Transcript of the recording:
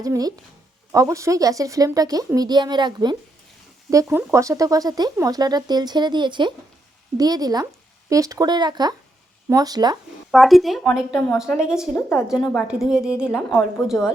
Minute. অবশ্যই গ্যাসের ফ্লেমটাকে মিডিয়ামে রাখবেন। দেখুন, কষাতে কষাতে মশলাটা তেল ছেড়ে দিয়েছে। দিয়ে দিলাম পেস্ট করে রাখা মশলা। বাটিতে অনেকটা মশলা লেগেছিলো, তার জন্য বাটি ধুয়ে দিয়ে দিলাম অল্প জল।